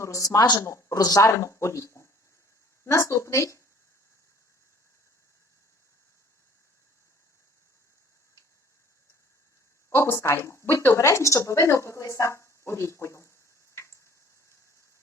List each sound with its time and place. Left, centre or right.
0.0 s speech: left
0.6 s speech: left
9.9 s speech: left